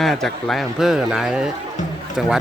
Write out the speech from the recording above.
จากหลายอำเภอหลาย จังหวัด